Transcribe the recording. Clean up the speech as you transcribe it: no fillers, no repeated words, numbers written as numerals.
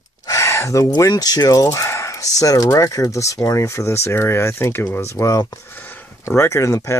The wind chill set a record this morning for this area. I think it was, well, a record in the past.